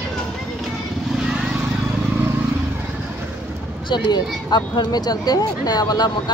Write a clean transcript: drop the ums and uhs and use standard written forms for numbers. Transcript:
चलिए अब घर में चलते हैं, नया वाला मकान।